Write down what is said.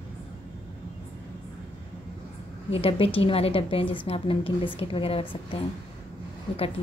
ये डब्बे टीन वाले डब्बे हैं जिसमें आप नमकीन बिस्किट वगैरह रख सकते हैं। ये कटलरी।